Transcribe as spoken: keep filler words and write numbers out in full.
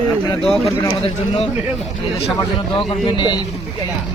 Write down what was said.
আপনারা দোয়া করবেন আমাদের জন্য, সবার জন্য দোয়া করবেন। এই।